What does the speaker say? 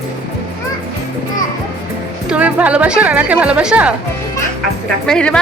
তুমি ভালোবাসো নানাকে? ভালোবাসো মেহরিমা?